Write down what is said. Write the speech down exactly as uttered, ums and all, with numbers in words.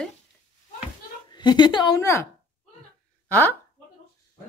आउनु न।